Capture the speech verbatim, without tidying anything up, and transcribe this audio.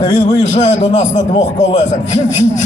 Він виїжджає до нас на двох колесах.